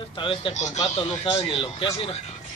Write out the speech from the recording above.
Esta bestia con pato no sabe ni lo que hace.